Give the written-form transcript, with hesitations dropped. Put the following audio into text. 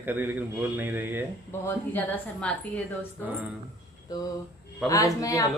कर रही है लेकिन बोल नहीं रही है, बहुत ही ज्यादा शर्माती है दोस्तों। हाँ। तो आज मैं।